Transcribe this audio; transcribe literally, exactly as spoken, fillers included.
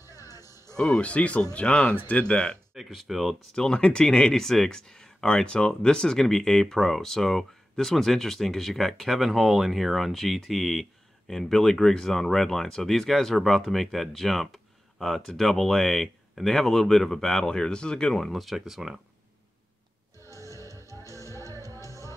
Ooh, Cecil Johns did that. Bakersfield, still nineteen eighty-six. All right, so this is gonna be A Pro. So this one's interesting 'cause you got Kevin Hull in here on G T and Billy Griggs is on Redline. So these guys are about to make that jump, uh, to double A, and they have a little bit of a battle here. This is a good one. Let's check this one out.